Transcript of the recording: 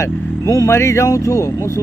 मूं मरी जाऊं छूं, मूं।